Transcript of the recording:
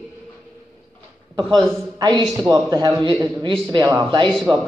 Because I used to go up the hill, it used to be a laugh, I used to go up.